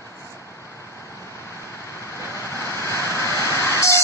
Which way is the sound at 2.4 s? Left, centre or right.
Left.